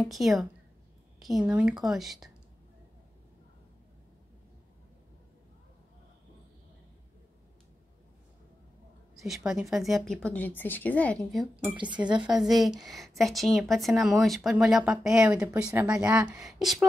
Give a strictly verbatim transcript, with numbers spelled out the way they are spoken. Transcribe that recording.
Aqui, ó. Aqui, não encosta. Vocês podem fazer a pipa do jeito que vocês quiserem, viu? Não precisa fazer certinho, pode ser na mancha, pode molhar o papel e depois trabalhar. Explora.